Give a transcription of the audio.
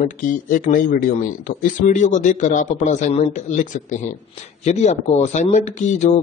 की एक नई वीडियो में। तो इस वीडियो को देखकर आप अपना असाइनमेंट लिख सकते हैं। यदि आपको असाइनमेंट की जो